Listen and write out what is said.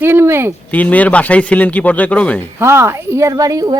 তিন মেয়ে। তিন মেয়ের বাসায় ছিলেন কি পর্যায়ক্রমে? হ্যাঁ, ইয়ার বাড়ি।